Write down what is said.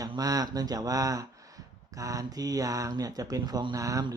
อย่างมาก เนื่องจากว่าการที่ยางเนี่ยจะเป็นฟองน้ำหรือ